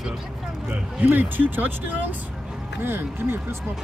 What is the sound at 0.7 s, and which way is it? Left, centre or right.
Speech, right.